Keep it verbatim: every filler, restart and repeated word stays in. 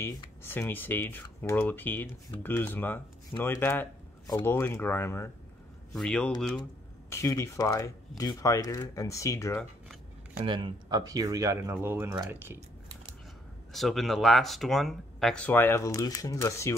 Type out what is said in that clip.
Simisage, Whirlipede, Guzma, Noibat, Alolan Grimer, Riolu, Cutiefly, Dewpider, and Seadra. And then up here we got an Alolan Raticate. Let's open the last one, X Y Evolutions. Let's see.